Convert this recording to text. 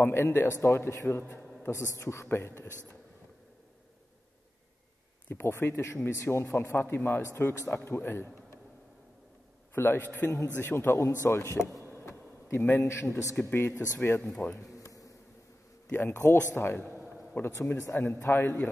Am Ende erst deutlich wird, dass es zu spät ist. Die prophetische Mission von Fatima ist höchst aktuell. Vielleicht finden sich unter uns solche, die Menschen des Gebetes werden wollen, die einen Großteil oder zumindest einen Teil ihrer